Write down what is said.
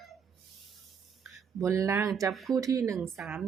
บนล่างจับคู่ที่13